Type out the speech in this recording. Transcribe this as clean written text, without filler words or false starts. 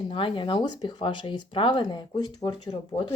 На успіх вашої справи, на якусь творчу роботу.